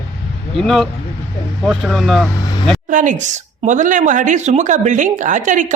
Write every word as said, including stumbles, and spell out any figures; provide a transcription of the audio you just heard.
ಇನ್ನೂ ಪೋಸ್ಟ್ಗಳನ್ನು ಎಲೆಕ್ಟ್ರಾನಿಕ್ಸ್, ಮೊದಲನೇ ಮಹಡಿ, ಸುಮುಖ ಬಿಲ್ಡಿಂಗ್, ಆಚಾರಿ.